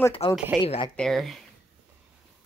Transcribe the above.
Look okay back there.